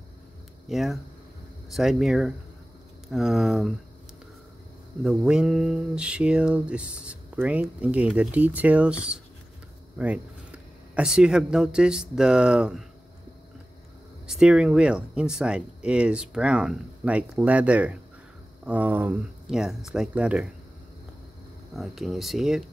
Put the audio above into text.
Yeah, side mirror. The windshield is great. Again, the details, right? As you have noticed, the steering wheel inside is brown, like leather. Yeah, it's like leather. Can you see it?